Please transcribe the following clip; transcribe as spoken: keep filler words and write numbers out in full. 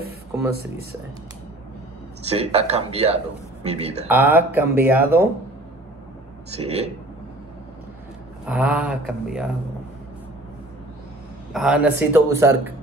¿Cómo se dice? Sí, ha cambiado mi vida. Ha cambiado. Sí. Ha cambiado. Ah, necesito usar.